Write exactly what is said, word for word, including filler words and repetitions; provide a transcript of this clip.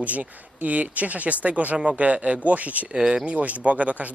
Ludzi i cieszę się z tego, że mogę głosić miłość Boga do każdego.